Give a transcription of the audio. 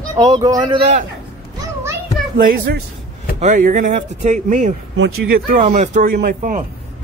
Oh, go under that. Lasers? All right, you're going to have to tape me. Once you get through, I'm going to throw you my phone.